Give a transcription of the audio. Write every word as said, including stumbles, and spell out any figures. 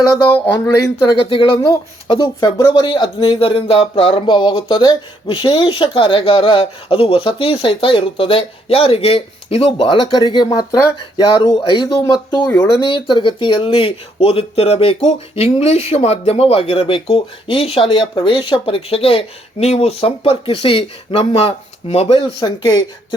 Online ತರಗತಿಗಳನ್ನು ಅದು February ಹದಿನೈದರಿಂದ ಪ್ರಾರಂಭವಾಗುತ್ತದೆ. ವಿಶೇಷ ಕಾರ್ಯಾಗಾರ, ಅದು ವಸತಿ ಸಹಿತ ಇರುತ್ತದೆ. ಯಾರಿಗೆ ಇದು? ಬಾಲಕರಿಗೆ ಮಾತ್ರ. ಯಾರು ಐದು ಮತ್ತು ಏಳನೇ ತರಗತಿಯಲ್ಲಿ ಓದುತ್ತಿರಬೇಕು, ಇಂಗ್ಲೀಷ್ ಮಾಧ್ಯಮವಾಗಿರಬೇಕು. ಈ ಶಾಲೆಯ ಪ್ರವೇಶ ಪರೀಕ್ಷೆಗೆ ನೀವು ಸಂಪರ್ಕಿಸಿ. ನಮ್ಮ ಮೊಬೈಲ್ ಸಂಖ್ಯೆ.